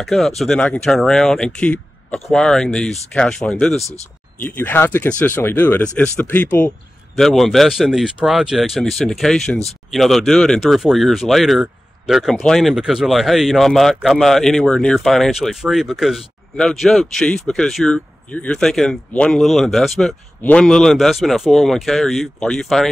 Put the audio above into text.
Up so then I can turn around and keep acquiring these cash flowing businesses. You have to consistently do it. It's the people that will invest in these projects and these syndications, you know, they'll do it, and 3 or 4 years later, they're complaining because they're like, hey, you know, I'm not anywhere near financially free because, no joke, Chief, because you're thinking one little investment in a 401k, are you financially